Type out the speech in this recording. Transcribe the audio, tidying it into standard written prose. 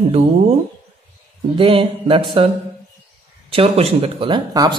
Do they, that's all. చివరి question పెట్టుకోవాలా? Option.